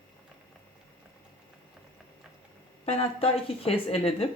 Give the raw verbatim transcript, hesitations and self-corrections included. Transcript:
Ben hatta iki kez eledim.